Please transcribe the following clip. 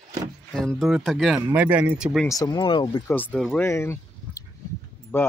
and do it again. Maybe I need to bring some oil because the rain, but.